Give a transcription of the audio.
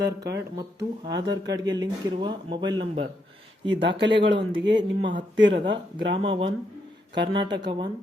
Aadhaar card ಮತ್ತು ಆಧಾರ್ ಕಾರ್ಡ್ಗೆ link ಇರುವ ಮೊಬೈಲ್ ನಂಬರ್, ಈ ದಾಖಲೆಗಳೊಂದಿಗೆ ನಿಮ್ಮ ಹತ್ತಿರದ ಗ್ರಾಮ ಒನ್, ಕರ್ನಾಟಕ ಒನ್.